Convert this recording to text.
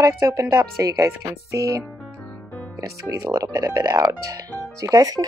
Products opened up so you guys can see. I'm going to squeeze a little bit of it out. So you guys can